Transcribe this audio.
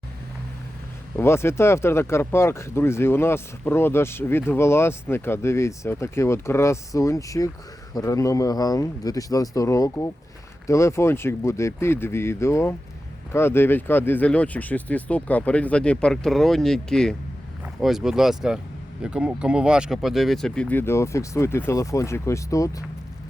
Вас вітає Авторинок Карпарк. Друзі, у нас продаж від власника. Дивіться, отакий от красунчик Renault Megane 2012 року. Телефончик буде під відео. К9К дизельочок, 6-ступка, передні, задні парктроніки. Ось, будь ласка, кому важко подивитися під відео, фіксуйте телефончик ось тут.